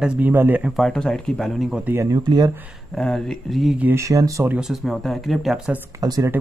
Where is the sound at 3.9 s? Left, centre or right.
Right.